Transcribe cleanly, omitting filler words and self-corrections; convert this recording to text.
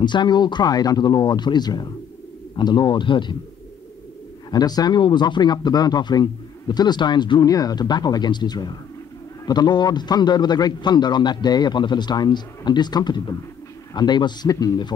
And Samuel cried unto the Lord for Israel, and the Lord heard him. And as Samuel was offering up the burnt offering, the Philistines drew near to battle against Israel. But the Lord thundered with a great thunder on that day upon the Philistines, and discomfited them, and they were smitten before.